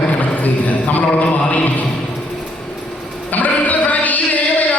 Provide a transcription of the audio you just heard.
കിടക്കുകയില്ല. നമ്മളവിടെ മാറിയിരിക്കും. നമ്മുടെ വീട്ടിലെ ഫാൻ ഈ വേഗത.